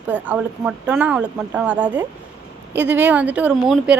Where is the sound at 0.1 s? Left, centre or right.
Centre.